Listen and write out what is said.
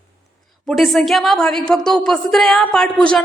મોટી સંખ્યામાં ભાવિક ભક્તો ઉપસ્થિત રહ્યા. પાઠ પૂજા.